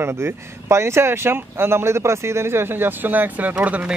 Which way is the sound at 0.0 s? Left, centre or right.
Right.